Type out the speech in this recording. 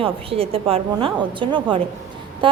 অফিসে যেতে পারবো না, ওর জন্য ঘরে।